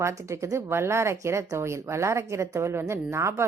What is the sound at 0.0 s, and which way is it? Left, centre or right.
Speech, right.